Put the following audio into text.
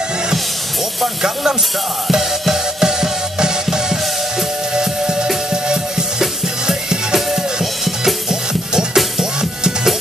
오빤 강남스타일.